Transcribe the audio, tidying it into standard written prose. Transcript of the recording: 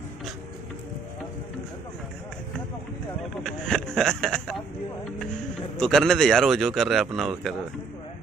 तो करने दे यार, वो जो कर रहे हैं अपना वो कर रहे।